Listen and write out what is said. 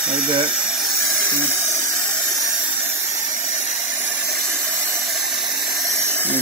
Aide.